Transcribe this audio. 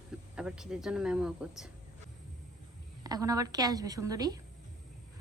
আবার খিদের জন্য ম্যামও করছে। এখন আবার কে আসবে সুন্দরী?